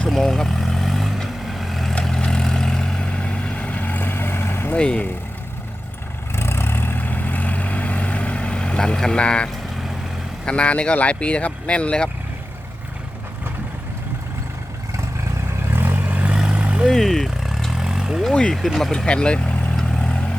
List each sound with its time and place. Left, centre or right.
0.1 s vehicle: centre; by 4.7 s left
4.8 s speech: centre
6.3 s vehicle: left; by 9.5 s centre
10.4 s speech: centre
15.7 s vehicle: right; by 16.8 s centre
16.8 s vehicle: centre
18.8 s speech: centre
19.7 s vehicle: centre